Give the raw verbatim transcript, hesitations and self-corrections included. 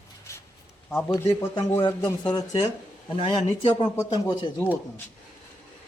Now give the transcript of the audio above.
આ બધી પતંગો એકદમ સરસ છે અને અહીંયા નીચે પણ પતંગો છે, જુઓ તમે.